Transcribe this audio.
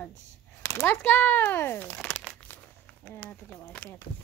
Let's go! I have to get my fancy.